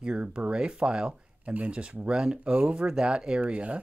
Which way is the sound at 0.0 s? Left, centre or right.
Right.